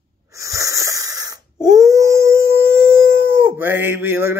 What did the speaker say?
Ooh, baby, look at